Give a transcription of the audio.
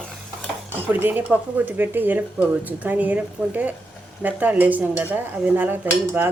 ఇప్పుడు దీన్ని పప్పు గుత్తి పెట్టి ఎనుపుకోవచ్చు. కానీ ఎనుపుకుంటే మెత్తాలు వేసాం కదా, అవి నలగతాయి బాగా.